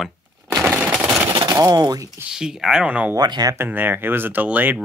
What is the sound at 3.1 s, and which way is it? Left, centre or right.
Speech, right.